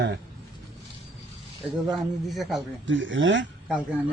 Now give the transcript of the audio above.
এগুলো আমি দিছে কালকে। হ্যাঁ? কালকে।